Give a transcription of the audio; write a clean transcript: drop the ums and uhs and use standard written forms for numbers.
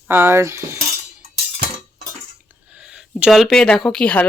আর জল পেয়ে দেখো কি হালাত।